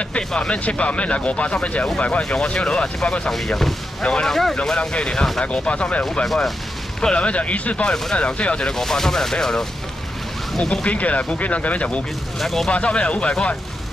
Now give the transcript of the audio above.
800免700免来500上面食500块，用我烧落啊，700块送你啊。两个人给你啊，来500上面500块啊。过来要食鱼翅鲍鱼不带人，最后一个500上面没有了。有牛筋过来，牛筋人家要食牛筋，来500上面500块。